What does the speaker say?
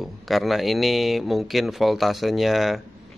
Karena ini mungkin voltasenya.